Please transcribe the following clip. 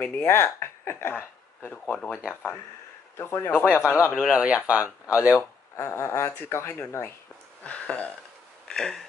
มเนี้ย อ่ะเพื่อทุกคนทุกคนอยากฟัง ทุกคนอยาก ทุกคนอยากฟังหรือเปล่าไม่รู้เราอยากฟัง เอาเร็ว ถือกล้องให้หนูหน่อย